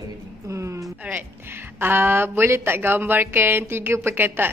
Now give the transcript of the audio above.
Alright. Boleh tak gambarkan tiga perkataan?